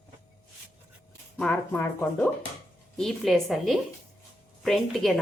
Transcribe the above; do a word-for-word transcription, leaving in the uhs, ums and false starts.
Mark ಮಾಡಿಕೊಂಡು ಈ ಪ್ಲೇಸಲ್ಲಿ ಫ್ರಂಟ್ಗೆ.